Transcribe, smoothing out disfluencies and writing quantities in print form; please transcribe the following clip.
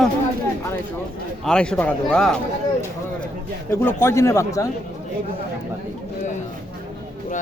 250 টাকা জোড়া। এগুলো কয়দিনের বাচ্চা?